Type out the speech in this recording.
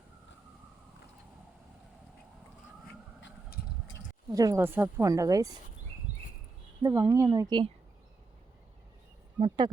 ഒരു റോസാപ്പൂ ഉണ്ടോ ഗൈസ്? ഇത് ഭംഗിയാ നോക്കി. മുട്ട.